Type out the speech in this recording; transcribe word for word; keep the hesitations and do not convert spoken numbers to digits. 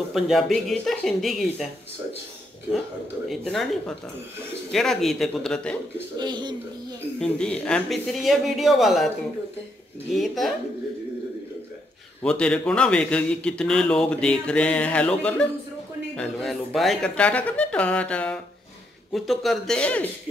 पंजाबी गीत है, हिंदी गीत है? सच के हर तरह इतना नहीं पता। केड़ा गीत है कुदरत है? ये हिंदी है। हिंदी M P three है, वीडियो वाला है तू गीत है। वो तेरे को ना वेख कितने लोग देख रहे हैं। हेलो करना, hello hello, bye कर, टाटा करना, टाटा कुछ तो कर दे।